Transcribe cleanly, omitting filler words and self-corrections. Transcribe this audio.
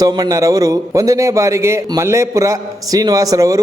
ಸೋಮಣ್ಣರವರು, ಒಂದನೇ ಬಾರಿಗೆ ಮಲ್ಲೇಪುರ ಶ್ರೀನಿವಾಸರವರು.